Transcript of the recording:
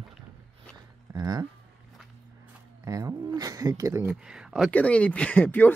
어? 깨동이. 깨동이 비.